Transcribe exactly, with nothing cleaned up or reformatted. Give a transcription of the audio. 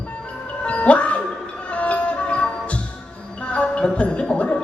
ว้าย มันตื่นหรือเปล่าวะเนี่ย